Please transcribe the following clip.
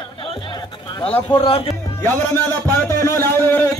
ఎవరి మీద పగతోనో లేకపోతే.